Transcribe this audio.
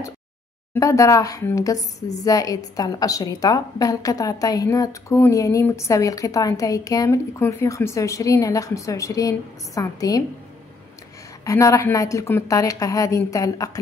من بعد راح نقص الزائد تاع الاشرطة باه القطعة تاعي هنا تكون يعني متساوية، القطعة نتاعي كامل يكون فيه 25 على 25 سنتيم. هنا راح نعطي لكم الطريقة هذه نتاع.